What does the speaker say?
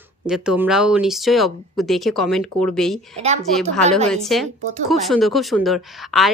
যে তোমরাও নিশ্চয়ই দেখে কমেন্ট করবেই যে ভালো হয়েছে। খুব সুন্দর, খুব সুন্দর। আর।